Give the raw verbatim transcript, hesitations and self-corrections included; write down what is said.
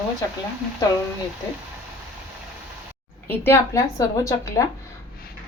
सर्व चकल्या मी तळून घेते. इथे आपल्या सर्व चकल्या.